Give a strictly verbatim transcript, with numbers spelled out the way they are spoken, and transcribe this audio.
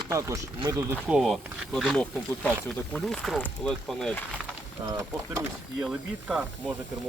Також ми додатково кладемо в комплектацію таку люстру, L E D-панель. Е, Повторюсь, є лебідка, можна кермувати.